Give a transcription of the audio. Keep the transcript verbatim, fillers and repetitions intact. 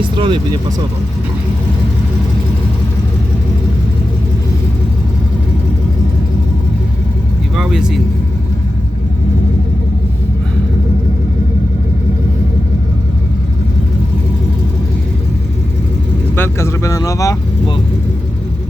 Strony by nie pasował. I wał jest inny. Jest belka zrobiona nowa, bo